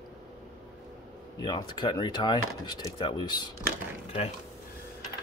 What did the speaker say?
You don't have to cut and retie, you just take that loose, okay?